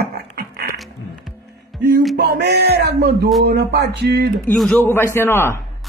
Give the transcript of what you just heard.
E o Palmeiras mandou na partida. E o jogo vai sendo, ó.